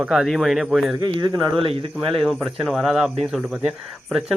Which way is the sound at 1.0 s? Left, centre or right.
Right.